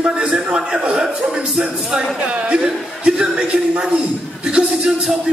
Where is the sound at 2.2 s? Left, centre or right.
Right.